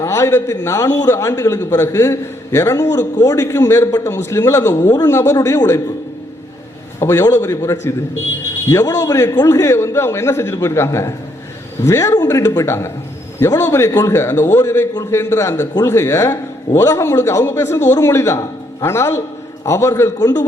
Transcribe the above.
1400 ஆண்டுகளுக்கு பிறகு 200 கோடிக்கும் மேற்பட்ட முஸ்லிம்கள் அந்த ஒரு நபருடைய உழைப்பு. அப்போ எவ்வளோ பெரிய புரட்சி இது, எவ்வளோ பெரிய கொள்கையை வந்து அவங்க என்ன செஞ்சுட்டு போயிருக்காங்க, வேறு ஒன்றிட்டு போயிட்டாங்க. எவ்வளோ பெரிய கொள்கை அந்த ஓரிரை கொள்கைன்ற அந்த கொள்கையை உலகம் முழுக்க, அவங்க பேசுறது ஒரு மொழி தான், ஆனால் அவர்கள் கொண்டு